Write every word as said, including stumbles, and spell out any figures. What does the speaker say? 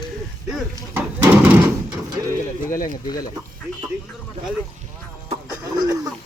దిగలే దిగలే ఇంకా దిగలే.